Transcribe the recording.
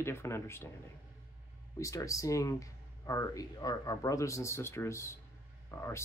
Different understanding. We start seeing our brothers and sisters, our